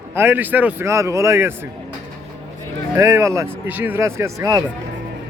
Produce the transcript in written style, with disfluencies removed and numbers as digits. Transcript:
Hayırlı işler olsun abi, kolay gelsin. Eyvallah. İşiniz rast gelsin abi.